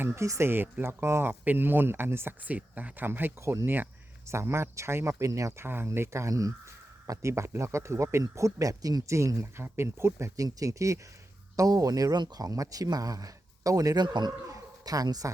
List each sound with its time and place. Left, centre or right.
0.0 s speech: right
9.0 s speech: right
14.4 s bow-wow: right